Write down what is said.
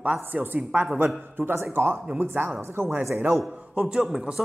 Pad, Xiaoxin Pad vân vân chúng ta sẽ có, nhưng mức giá của nó sẽ không hề rẻ đâu. Hôm trước mình có search.